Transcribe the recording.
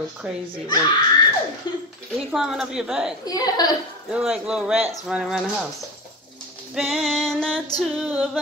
Crazy. He climbing up your back. Yeah. They're like little rats running around the house. Been the two of